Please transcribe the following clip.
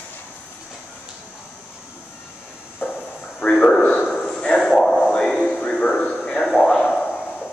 Reverse and walk, please. Reverse and walk.